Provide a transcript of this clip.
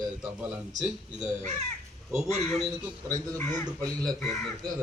தபால் அனுப்பிச்சு இதை ஒவ்வொரு யூனியனுக்கும் குறைந்தது 3 பள்ளிகளை தேர்ந்தெடுத்து அதை.